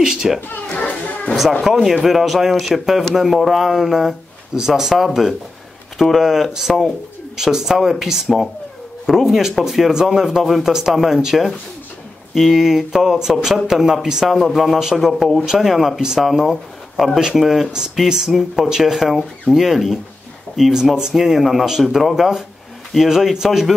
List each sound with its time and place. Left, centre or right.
0.0 s speech: centre
0.7 s children playing: left
1.6 s speech: centre